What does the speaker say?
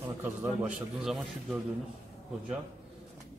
Sonra kazılar başladığın zaman şu gördüğünüz koca